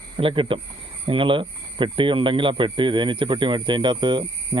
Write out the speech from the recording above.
അല്ല കിട്ടും. നിങ്ങൾ പെട്ടി ഉണ്ടെങ്കിൽ ആ പെട്ടി, തേനീച്ച പെട്ടി മേടിച്ച് അതിന്റെ അകത്ത്.